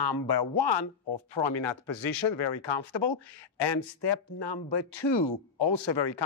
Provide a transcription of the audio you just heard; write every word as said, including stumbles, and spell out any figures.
Number one of promenade position, very comfortable. And step number two, also very comfortable.